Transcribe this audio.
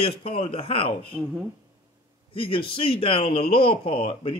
Part of the house. Mm-hmm. He can see down on the lower part, but he